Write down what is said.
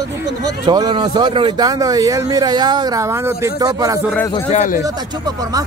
Solo nosotros gritando y él mira ya grabando TikTok para sus redes sociales. Por más.